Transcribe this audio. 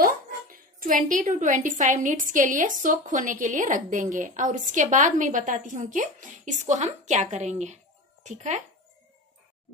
20 to 25 minutes के लिए सोक होने के लिए रख देंगे और उसके बाद मैं बताती हूँ कि इसको हम क्या करेंगे, ठीक है।